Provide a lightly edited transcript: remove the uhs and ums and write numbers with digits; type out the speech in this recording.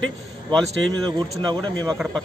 వాళ్ళు స్టేజ్ మీద కూర్చున్నా కూడా మేము అక్కడ.